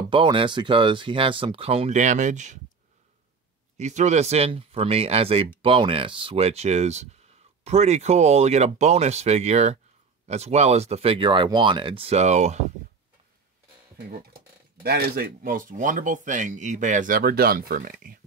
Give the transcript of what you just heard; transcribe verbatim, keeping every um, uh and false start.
A bonus because he has some cone damage. He threw this in for me as a bonus, which is pretty cool to get a bonus figure as well as the figure I wanted. So that is a most wonderful thing eBay has ever done for me.